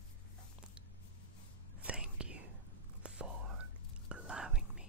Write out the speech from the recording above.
Thank you for allowing me.